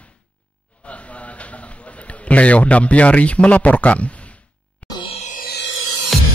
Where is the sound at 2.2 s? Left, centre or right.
Left.